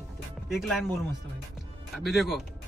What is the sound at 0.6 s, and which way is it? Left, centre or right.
Speech, centre.